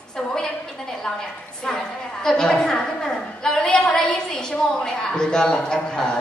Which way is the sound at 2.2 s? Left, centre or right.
Centre.